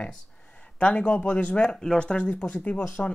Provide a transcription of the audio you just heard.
Tal y como podéis ver, los tres dispositivos son